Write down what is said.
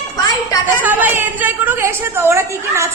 By, tata. সবাই enjoy করুক এসে। তো ওরা কি কি নাচ।